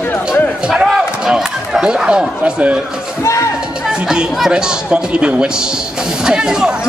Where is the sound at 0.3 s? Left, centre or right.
Centre.